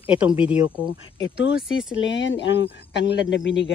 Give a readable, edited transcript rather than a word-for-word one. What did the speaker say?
Itong video ko. Ito, Sis Len, ang tanglad na binigay.